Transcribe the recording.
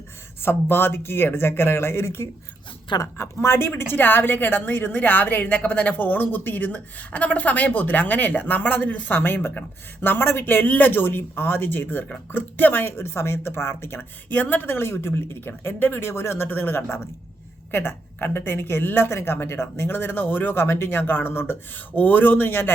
സമ്പാദിക്കുകയാണ് ചക്കരകളെ. എനിക്ക് കാണാം മടി പിടിച്ച് രാവിലെ കിടന്ന് ഇരുന്ന് രാവിലെ എഴുന്നേക്കുമ്പോൾ തന്നെ ഫോണും കുത്തി ഇരുന്ന് അത് നമ്മുടെ സമയം പോകത്തില്ല. അങ്ങനെയല്ല, നമ്മളതിനൊരു സമയം വെക്കണം. നമ്മുടെ വീട്ടിലെ എല്ലാ ജോലിയും ആദ്യം ചെയ്ത് തീർക്കണം. കൃത്യമായ ഒരു സമയത്ത് പ്രാർത്ഥിക്കണം. എന്നിട്ട് നിങ്ങൾ യൂട്യൂബിൽ ഇരിക്കണം. എന്റെ വീഡിയോ പോലും എന്നിട്ട് നിങ്ങൾ കണ്ടാൽ മതി കേട്ടാ. കണ്ടിട്ട് എനിക്ക് എല്ലാത്തിനും കമൻറ്റ് ഇടണം. നിങ്ങൾ തരുന്ന ഓരോ കമൻറ്റും ഞാൻ കാണുന്നുണ്ട്. ഓരോന്നും ഞാൻ.